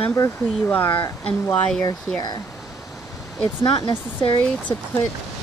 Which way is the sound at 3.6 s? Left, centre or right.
Left.